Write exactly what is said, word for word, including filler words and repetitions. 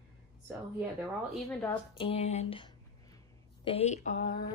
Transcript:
So yeah, they're all evened up and they are.